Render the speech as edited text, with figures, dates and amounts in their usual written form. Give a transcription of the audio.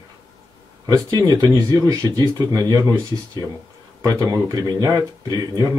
Растение тонизирующе действует на нервную систему, поэтому его применяют при нервном.